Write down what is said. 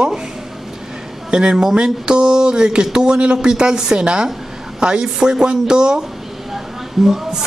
En el momento de que estuvo en el hospital Sena, ahí fue cuando